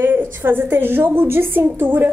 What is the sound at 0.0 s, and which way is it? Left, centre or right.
A woman's voice, right.